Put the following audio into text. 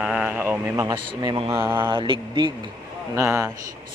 Oh, may mga ligdig na.